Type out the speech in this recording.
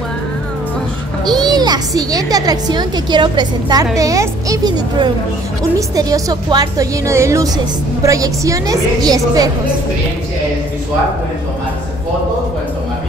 Y la siguiente atracción que quiero presentarte es Infinite Room, un misterioso cuarto lleno de luces, proyecciones y espejos. La experiencia es visual, pueden tomarse fotos, pueden tomar.